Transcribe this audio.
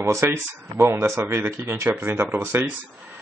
Com vocês? Bom, dessa vez aqui que a gente vai apresentar para vocês.